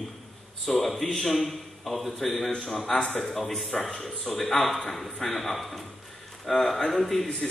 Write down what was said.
So a vision of the three-dimensional aspect of its structure, so the outcome, the final outcome. I don't think this is